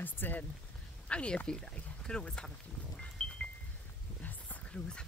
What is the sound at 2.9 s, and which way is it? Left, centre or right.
Wind chime, centre.